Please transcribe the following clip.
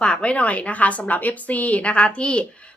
ฝากไว้หน่อยนะคะสำหรับ FC นะคะที่